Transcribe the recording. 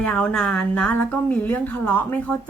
ยาวนานนะ แล้วก็มีเรื่องทะเลาะไม่เข้าใจ